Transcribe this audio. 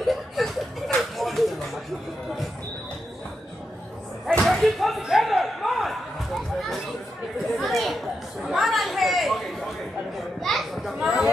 Hey, don't get close together! Come on! Come on, Angel! Come on.